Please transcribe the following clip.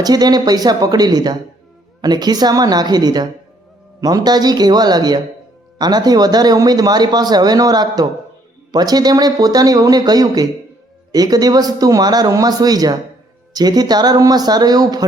પછી તેણે પૈસા પકડી લીધા અને ખિસ્સામાં નાખી દીધા. મમતાજી કહેવા લાગ્યા, આનાથી વધારે ઉમેદ મારી પાસે હવે ન રાખતો. પછી તેમણે પોતાની વહુને કહ્યું કે એક દિવસ તું મારા રૂમમાં સૂઈ જા, જેથી તારા રૂમમાં સારું એવું.